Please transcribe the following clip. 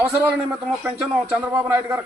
అవసరాల నిమిత్తము పెన్షన్ చంద్రబాబు నాయుడు గారు.